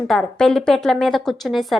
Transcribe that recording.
ఉంటారు. పెళ్లిపేట్ల మీద కూర్చునేసరికి.